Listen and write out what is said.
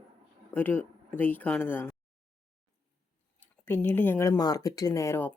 ഒരു ഇത് ഈ കാണുന്നതാണ്. പിന്നീട് ഞങ്ങൾ മാർക്കറ്റിൽ നേരെ.